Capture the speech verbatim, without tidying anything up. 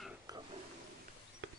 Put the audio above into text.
Come on.